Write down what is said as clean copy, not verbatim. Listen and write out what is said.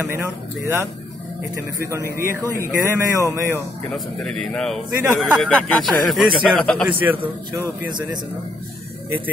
Menor de edad, me fui con mis viejos y quedé medio. Que no se entere el Inao. Sí, no. De aquella época. Es cierto, es cierto. Yo pienso en eso, ¿no?